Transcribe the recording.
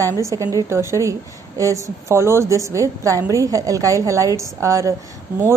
Primary, secondary, tertiary is follows this way. Primary alkyl halides are more